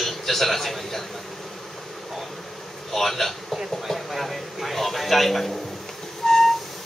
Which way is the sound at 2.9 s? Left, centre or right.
Centre.